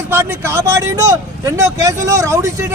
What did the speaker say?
పార్టీని కాపాడిండు. ఎన్నో కేసులు రౌడీ.